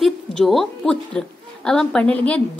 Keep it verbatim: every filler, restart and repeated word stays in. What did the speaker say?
जो पुत्र। अब हम पढ़ने लगे हैं।